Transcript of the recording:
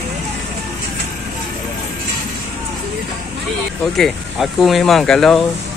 Okey, aku memang kalau